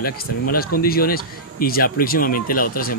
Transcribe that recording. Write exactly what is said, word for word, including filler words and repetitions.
Que está en malas condiciones, y ya próximamente la otra semana.